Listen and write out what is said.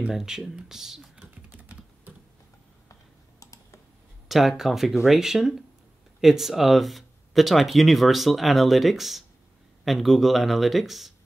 Dimensions. Tag configuration. It's of the type Universal Analytics and Google Analytics.